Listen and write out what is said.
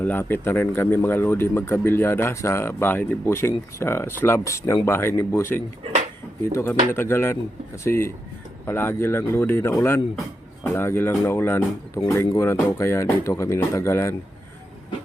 Malapit na rin kami, mga lodi, magkabilyada sa bahay ni Busing, sa slabs ng bahay ni Busing. Dito kami natagalan kasi palagi lang, lodi, na ulan. Palagi lang na ulan itong linggo na to, kaya dito kami natagalan.